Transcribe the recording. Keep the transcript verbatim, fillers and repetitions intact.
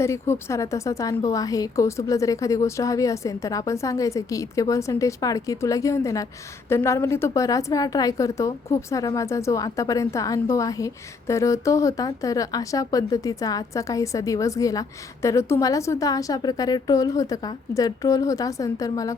तरी खूप सारा तसाच अनुभव आहे. कौस्तुभला जर एखादी गोष्ट हवी असेल तर आपण सांगायचं की इतके पर्सेंटेज पाड की तुला घेऊन देणार. तर नॉर्मली तो बराच वेळा ट्राय करतो. खूप सारा माझा जो आतापर्यंत अनुभव आहे तर तो होता. तर अशा पद्धतीचा आजचा काहीसा दिवस गेला. तर तुम्हालासुद्धा अशा प्रकारे ट्रोल होतं का? जर ट्रोल होत असेल तर मला.